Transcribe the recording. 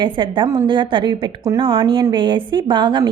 వేసేద్దాం. ముందుగా తరిగి పెట్టుకున్న ఆనియన్ వేసి బాగా.